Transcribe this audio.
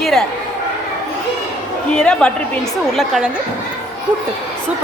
கீரை, butter beans, உருளைக்கிழங்கு கூட்டு. சூப்பர்.